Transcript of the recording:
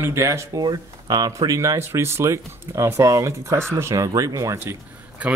New dashboard, pretty nice, pretty slick for our Lincoln customers, and a great warranty. Come